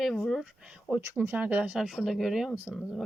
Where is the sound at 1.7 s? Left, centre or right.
Centre.